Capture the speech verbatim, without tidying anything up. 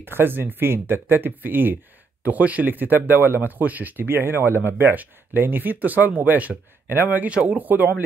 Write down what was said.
تخزن فين، تكتتب في إيه، تخش الاكتتاب ده ولا ما تخشش، تبيع هنا ولا ما تبيعش، لأن في اتصال مباشر. إنما ما اجيش أقول خد عملة.